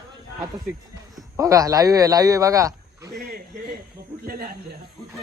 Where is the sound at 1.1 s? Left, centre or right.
Centre.